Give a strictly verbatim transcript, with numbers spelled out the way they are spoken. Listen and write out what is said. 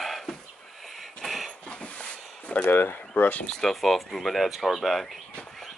I gotta brush some stuff off, move my dad's car back.